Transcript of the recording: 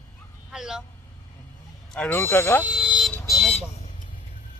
ভালো। আর রুল কাকা? অনেক ভালো।